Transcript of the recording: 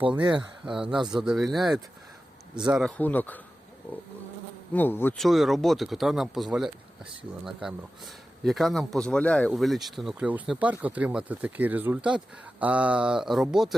Вполне нас задовольняє за рахунок, ну, цієї роботи, яка нам дозволяє, а, сіла на камеру, яка нам дозволяє увеличити нуклеусний парк, отримати такий результат, а робота.